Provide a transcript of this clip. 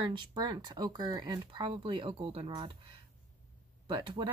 Orange, burnt ochre, and probably a goldenrod. But what